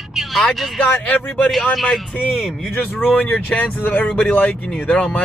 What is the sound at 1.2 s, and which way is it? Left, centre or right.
Speech, centre.